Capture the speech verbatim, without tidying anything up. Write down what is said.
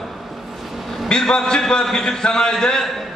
Bir bakçık var küçük sanayide.